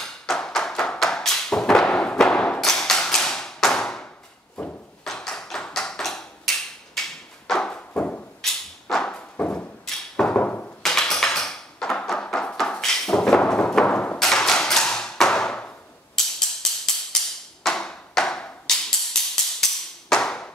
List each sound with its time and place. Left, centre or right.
0.0 s tap: centre
8.4 s thump: centre
9.4 s a sound: centre
10.8 s tap: centre
12.1 s music: centre
17.6 s a sound: centre